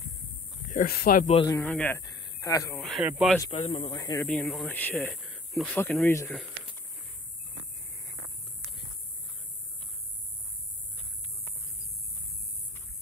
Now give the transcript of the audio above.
Hair fly buzzing, I got I hair buzz buzzing my hair being annoying shit. No fucking reason.